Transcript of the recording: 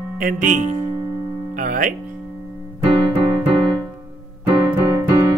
And D. All right.